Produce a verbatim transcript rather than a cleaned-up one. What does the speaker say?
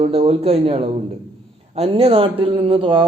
ഓൽക്ക് അതിന്റെ അളവുണ്ട്. അന്യനാട്ടിൽ നിന്ന്.